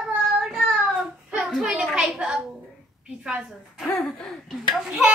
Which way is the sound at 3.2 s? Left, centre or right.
Centre.